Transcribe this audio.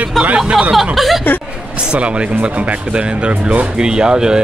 Live में बताता हूँ। अस्सलाम वालेकुम, welcome back to the another vlog. यार जो है।